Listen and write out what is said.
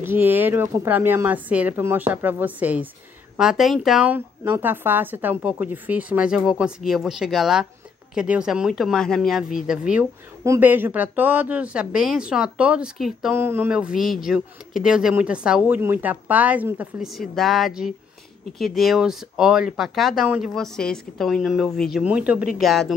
Dinheiro, eu comprar minha masseira para mostrar para vocês. Mas até então, não tá fácil, tá um pouco difícil, mas eu vou conseguir, eu vou chegar lá, porque Deus é muito mais na minha vida, viu? Um beijo para todos, a bênção a todos que estão no meu vídeo. Que Deus dê muita saúde, muita paz, muita felicidade. E que Deus olhe para cada um de vocês que estão aí no meu vídeo. Muito obrigado.